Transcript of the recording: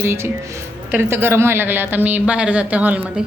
टीव्हीची. तर इथं गरम व्हायला लागले. आता मी बाहेर जाते हॉलमध्ये.